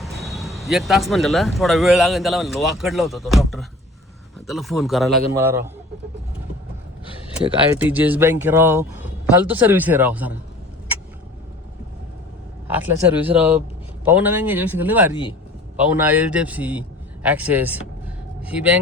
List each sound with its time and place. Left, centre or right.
0.0 s speech: centre
7.3 s speech: centre
12.7 s speech: centre
15.1 s speech: centre
16.0 s speech: centre